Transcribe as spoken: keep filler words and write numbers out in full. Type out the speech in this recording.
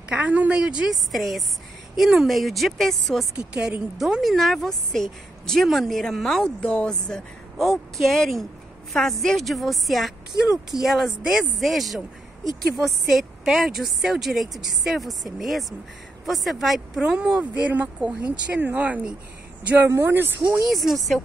Ficar no meio de estresse e no meio de pessoas que querem dominar você de maneira maldosa ou querem fazer de você aquilo que elas desejam e que você perde o seu direito de ser você mesmo, você vai promover uma corrente enorme de hormônios ruins no seu